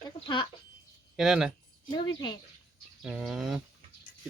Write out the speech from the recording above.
แล้วก็เพาะ แค่นั้นนะ เนื้อไม่แพง อืม